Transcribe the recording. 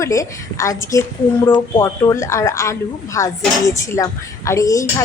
বলে আজকে কুমড়ো, পটল আর আলু ভাজতে দিয়েছিলাম। আর এই।